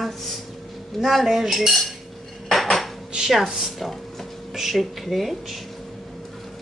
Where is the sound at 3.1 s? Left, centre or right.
Centre.